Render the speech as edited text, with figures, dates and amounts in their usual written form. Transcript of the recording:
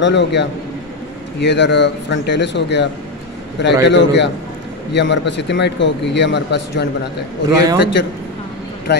हो गया, ये इधर फ्रंटेलिस हो गया, पैराइटल हो गया, ये हमारे पास इथेमाइड का हो गया, ये हमारे पास जॉइंट बनाता है और ये फ्रैक्चर।